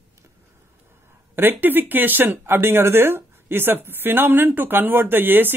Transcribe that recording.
Rectification அப்படிங்கிறது is a phenomenon to convert the AC.